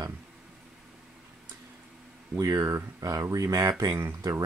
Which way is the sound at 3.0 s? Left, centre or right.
Right.